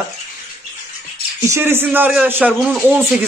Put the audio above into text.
İçerisinde arkadaşlar bunun 18